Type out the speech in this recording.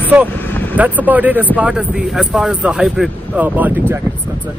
So that's about it as far as the hybrid Baltic jacket is concerned.